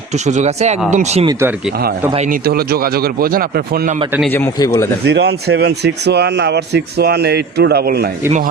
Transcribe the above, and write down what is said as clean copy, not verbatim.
একটু সুযোগ আছে, একদম সীমিত আর কি। তো ভাই নিতে হলে যোগাযোগের প্রয়োজন, আপনার ফোন নাম্বারটা নিজে মুখেই বলে দেন। 01761 আবার 618299। ইমো।